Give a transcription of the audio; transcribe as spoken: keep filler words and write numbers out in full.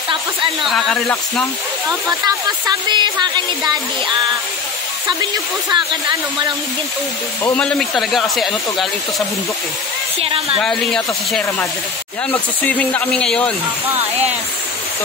Tapos ano, Nakaka-relax, no? Opo, tapos sabi sa akin ni Daddy, ah, sabi niyo po sa akin, ano, malamig yung tubig. Oo, malamig talaga kasi ano to, galing to sa bundok eh. Sierra Madre. Galing yata sa Sierra Madre. Yan, magsuswimming na kami ngayon. Opo, yes.